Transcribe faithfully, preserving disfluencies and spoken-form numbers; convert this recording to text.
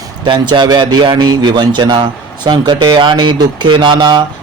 त्यांच्या व्याधी आणि विवंचना, संकटे आणि दुःखे नाना.